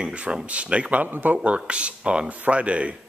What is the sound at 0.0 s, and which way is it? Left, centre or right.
Speech, right.